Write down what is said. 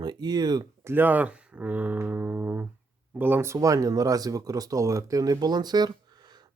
І для балансування наразі використовую активний балансир.